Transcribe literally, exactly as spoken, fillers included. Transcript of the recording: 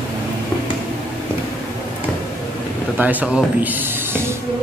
Ito tayo sa office.